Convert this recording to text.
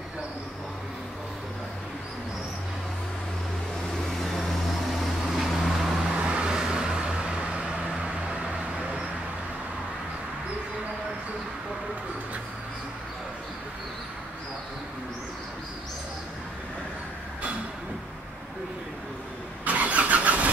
(no speech)